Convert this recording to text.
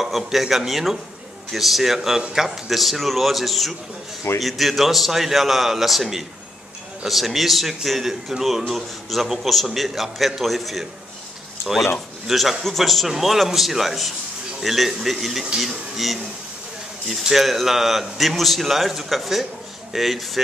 Un pergamino, qui c'est un cap de cellulose et sucre. Oui. Et dedans ça, il y a la semille. La semille, c'est que nous avons consommé après torréfier. Donc, voilà. Le Jacu veut seulement la moussilage. Et il fait la démoussilage du café et il fait